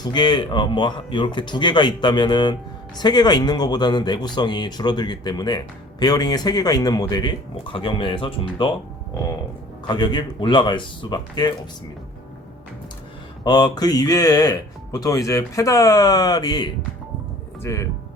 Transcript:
두 개, 뭐 이렇게 두 개가 있다면은 세 개가 있는 것보다는 내구성이 줄어들기 때문에 베어링에 세 개가 있는 모델이 뭐 가격 면에서 좀 더 가격이 올라갈 수밖에 없습니다. 그 이외에 보통 이제 페달이 이제